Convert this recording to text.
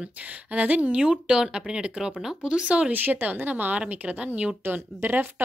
அதாவது new turn அப்படின்னு எடுக்கிறோம் அப்படின்னா புதுசாக ஒரு விஷயத்தை வந்து நம்ம ஆரம்பிக்கிறது தான் நியூ டேர்ன். பிரெஃப்ட்.